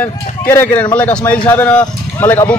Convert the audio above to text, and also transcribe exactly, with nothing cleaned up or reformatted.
केरे केरे मलिक इस्माइल साहब, मलिक अबू।